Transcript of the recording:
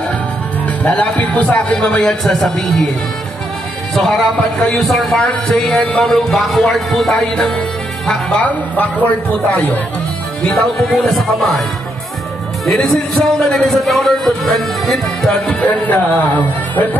Lalapit po sa akin mamaya at sasabihin. So harapan kayo, Sir Mark J. and Ma'am Ru. Backward po tayo ng hakbang. Backward po tayo. Bitaw po muna sa kamay. Ladies and gentlemen, it is an honor and